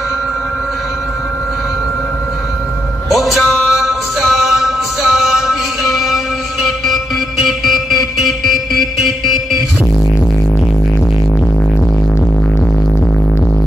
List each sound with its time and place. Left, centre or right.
3.1 s music: centre